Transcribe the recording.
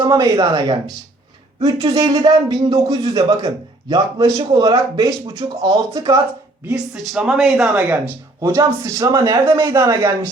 Meydana gelmiş. 350'den 1900'e bakın yaklaşık olarak 5,5-6 kat bir sıçrama meydana gelmiş. Hocam sıçrama nerede meydana gelmiş?